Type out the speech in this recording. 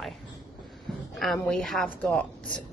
And we have got